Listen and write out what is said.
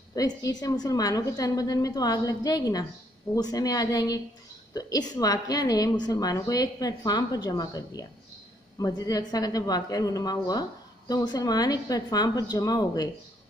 तो इस चीज़ से मुसलमानों के तन बदन में तो आग लग जाएगी ना, वो गुस्से में आ जाएंगे। तो इस वाक़या ने मुसलमानों को एक प्लेटफार्म पर जमा कर दिया। मस्जिद अक्सा का जब वाक़या रूनुमा हुआ तो मुसलमान एक प्लेटफार्म पर जमा हो गए।